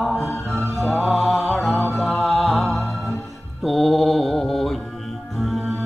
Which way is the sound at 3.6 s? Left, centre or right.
Centre.